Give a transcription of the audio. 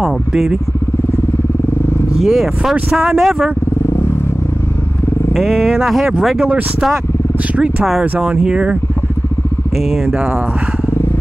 Baby. Yeah, first time ever. And I have regular stock street tires on here. And